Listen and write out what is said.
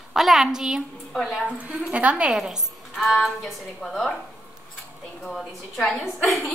Hola, Angie. Hola. ¿De dónde eres? Yo soy de Ecuador, tengo 18 años.